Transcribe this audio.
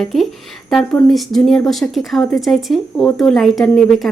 তারপর miss junior বসাককে খাওয়াতে চাইছে, ও তো লাইটার নেবে।